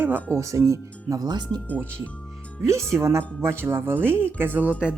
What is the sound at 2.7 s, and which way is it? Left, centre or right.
Speech, right.